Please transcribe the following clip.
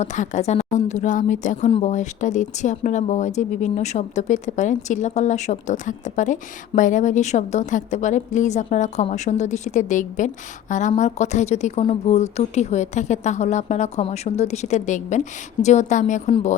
থাকা জানা। বন্ধুরা, আমি তো এখন বয়সটা দিচ্ছি, আপনারা বয়েজে বিভিন্ন শব্দ পেতে পারেন, চিল্লাপাল্লার শব্দ থাকতে পারে, বাইরে বাইরের শব্দও থাকতে পারে। প্লিজ আপনারা ক্ষমা সুন্দর দৃষ্টিতে দেখবেন। আর আমার কথায় যদি কোনো ভুল ত্রুটি হয়ে থাকে তাহলে আপনারা ক্ষমা সুন্দর দৃষ্টিতে দেখবেন, যেহেতু আমি এখন।